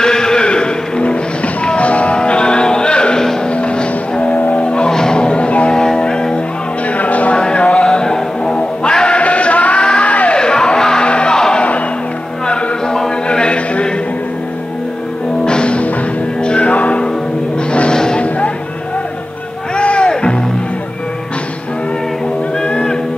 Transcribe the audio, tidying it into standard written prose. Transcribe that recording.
I have a good time! All right, no, because I'm going to do next week. Turn up.